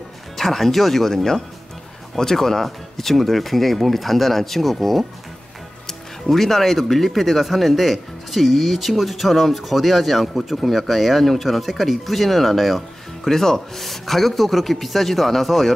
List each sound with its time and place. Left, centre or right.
0.4 s speech: centre